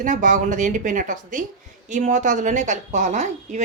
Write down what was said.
బాగుండదు, ఎండిపోయినట్టు వస్తుంది. ఈ మోతాదులోనే కలుపుకోవాలా. ఇవి.